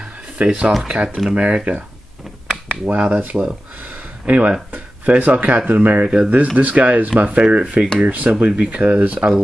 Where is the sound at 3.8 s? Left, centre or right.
Right.